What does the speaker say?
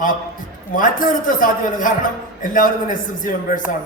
മാറ്റി നിർത്താൻ സാധ്യമല്ല. കാരണം എല്ലാവരും തന്നെ SMC മെമ്പേഴ്സാണ്.